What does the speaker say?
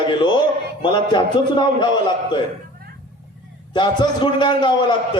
गेलो, मला त्याचंच नाव घ्यावं लागतंय, त्याचंच गुणगान गावं लागतंय.